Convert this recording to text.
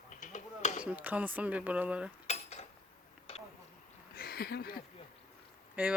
Şimdi tanısın bir buraları. Eyvah.